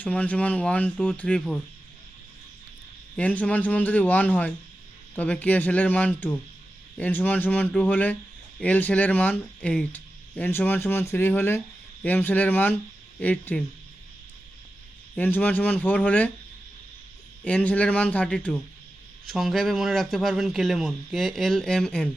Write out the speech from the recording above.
সমান সমান 1 2 3 4। এন সমান সমান যদি 1 হয়, তবে কে শেলের মান 2। এন সমান সমান 2 হলে এল শেলের মান 8। এন সমান সমান 3 হলে এম শেলের মান 18। এন সমান সমান 4 হলে এন শেলের মান 32। সংক্ষেপে মনে রাখতে পারবেন কেলেমন, KLMN।